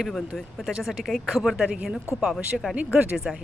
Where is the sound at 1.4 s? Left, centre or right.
Centre.